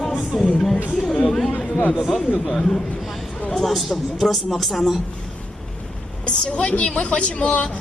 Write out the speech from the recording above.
Пласту. Просимо, Оксану. Сьогодні ми хочемо.